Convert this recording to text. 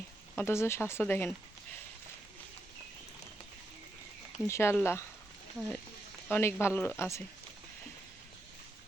অথচ স্বাস্থ্য দেখেন, ইনশাআল্লাহ অনেক ভালো আছে।